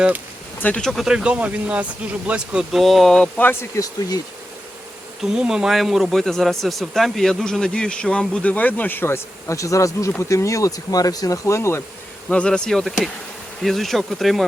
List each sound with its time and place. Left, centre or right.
0.8 s speech: centre
1.0 s speech: centre
2.8 s speech: centre
3.3 s speech: left
5.2 s speech: centre; by 11.8 s left
12.3 s speech: centre
12.8 s speech: centre